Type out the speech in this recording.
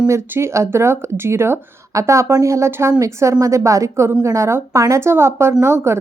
मिरची, अद्रक, जिरं. आता आपण ह्याला छान मिक्सरमध्ये बारीक करून घेणार आहोत. पाण्याचा वापर न करता.